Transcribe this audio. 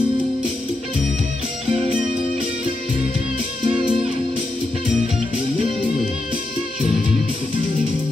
Your local radar showing any precipitation.